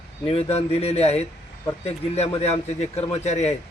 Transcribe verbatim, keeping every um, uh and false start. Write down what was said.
निवेदन दिलेले आहेत. प्रत्येक जिल्ह्यामध्ये आमचे जे कर्मचारी आहेत.